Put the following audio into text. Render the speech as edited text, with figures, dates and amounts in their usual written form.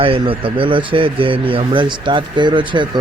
આ એનો તબેલો છે, જે એની હમણાં જ સ્ટાર્ટ કર્યો છે. તો.